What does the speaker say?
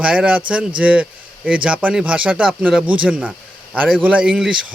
ভাইয়েরা আছেন যে এই জাপানি ভাষাটা আপনারা বুঝেন না, আর এগুলা ইংলিশ।